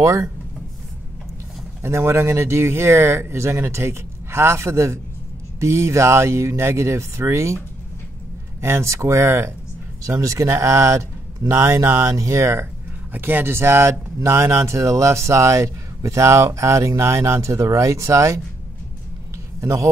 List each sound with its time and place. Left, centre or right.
0.0 s speech: right
1.8 s speech: right
8.5 s speech: right
10.0 s speech: right
13.1 s speech: right
19.6 s speech: right